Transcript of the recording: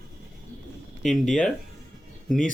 ইন্ডিয়ার।